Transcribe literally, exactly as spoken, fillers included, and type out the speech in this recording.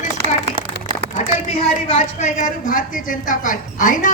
Party, Atal Bihari Vajpayee గారు Bharatiya Janata party. అయినా.